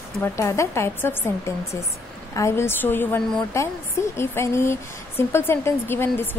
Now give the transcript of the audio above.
What are the types of sentences? I will show you one more time. See, if any simple sentence given, this